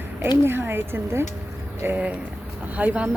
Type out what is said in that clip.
En nihayetinde hayvanlar.